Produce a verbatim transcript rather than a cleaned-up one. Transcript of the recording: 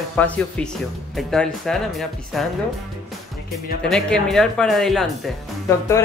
Espacio Fisio. Ahí está Lisana, mirá, pisando. Tenés que mirar, Tenés que mirar para adelante. Doctora.